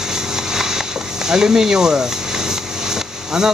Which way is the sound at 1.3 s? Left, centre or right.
Centre.